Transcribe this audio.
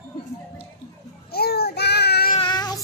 Hello guys.